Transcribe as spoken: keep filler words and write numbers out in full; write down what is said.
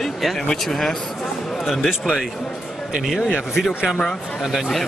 Yeah. In which you have a display in here. You have a video camera, and then you can.